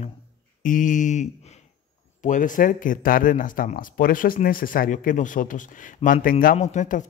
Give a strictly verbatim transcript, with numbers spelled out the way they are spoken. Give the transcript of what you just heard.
Y puede ser que tarden hasta más. Por eso es necesario que nosotros mantengamos nuestras